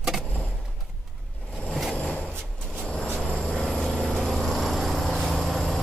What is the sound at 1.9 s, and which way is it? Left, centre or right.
Vehicle, left.